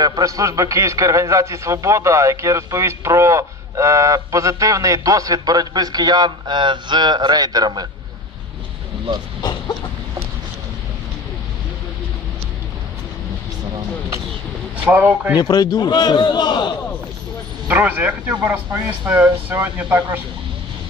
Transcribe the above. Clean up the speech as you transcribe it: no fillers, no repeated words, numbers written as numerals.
Прес-служби Київської організації «Свобода», який розповість про позитивний досвід боротьби з киян з рейдерами. Будь ласка. Слава Україні! Не пройду. Друзі, я хотів би розповісти сьогодні також.